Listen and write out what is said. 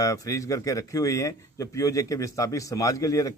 Freeze करके रखी हुई हैं, जो पीओजे के विस्थापित समाज के लिए रखी।